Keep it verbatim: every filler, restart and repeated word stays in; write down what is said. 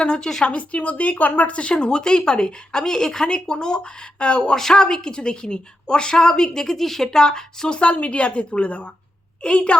হচ্ছে স্বামী স্ত্রীর মধ্যে এই কনভারসেশন হতেই পারে। আমি এখানে কোনো অস্বাভাবিক কিছু দেখিনি। অস্বাভাবিক দেখেছি সেটা সোশ্যাল মিডিয়াতে তুলে দেওয়া, এইটা।